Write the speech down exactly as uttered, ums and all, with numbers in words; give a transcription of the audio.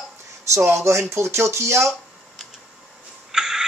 So I'll go ahead and pull the kill key out.